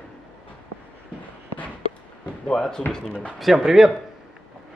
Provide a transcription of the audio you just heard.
Давай отсюда снимем. Всем привет!